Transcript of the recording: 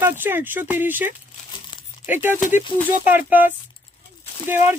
পাচ্ছ 130-এ। এটা যদি পুজো পারপাস দেওয়ার।